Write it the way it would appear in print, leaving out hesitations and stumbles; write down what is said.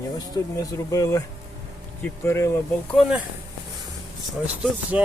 Ось тут ми зробили ті перила балкони. Ось тут за.